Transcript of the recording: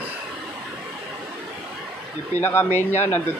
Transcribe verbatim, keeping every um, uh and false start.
Yung pinaka main niya nandun.